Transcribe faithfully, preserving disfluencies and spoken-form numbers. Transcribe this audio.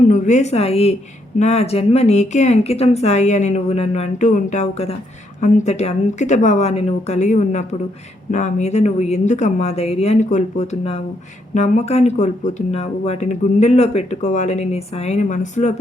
నువ్వే సాయి, నా జన్మ నీకే అంకితం సాయి అని నువ్వు నన్ను అంటూ ఉంటావు కదా. అంతటి అంకిత భావాన్ని నువ్వు కలిగి ఉన్నప్పుడు నా మీద నువ్వు ఎందుకమ్మా ధైర్యాన్ని కోల్పోతున్నావు, నమ్మకాన్ని కోల్పోతున్నావు? వాటిని గుండెల్లో పెట్టుకోవాలని నీ సాయిని మనసులో.